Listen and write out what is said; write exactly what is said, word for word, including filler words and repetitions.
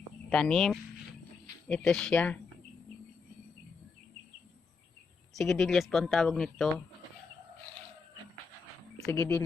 Tanim. Ito siya. Sigidillas po ang tawag nito. Sigidillas.